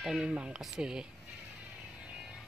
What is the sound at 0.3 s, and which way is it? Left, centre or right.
Speech, centre.